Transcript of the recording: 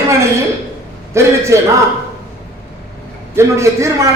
மனையில் தெரிவிச்சேனா? என்னுடைய தீர்மானம்.